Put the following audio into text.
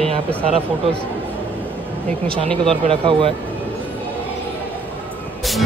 यहाँ पे सारा फोटोज़ एक निशानी के तौर पे रखा हुआ है।